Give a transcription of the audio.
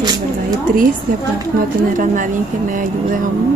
Sí, ¿verdad? Y triste por no tener a nadie que le ayude a uno.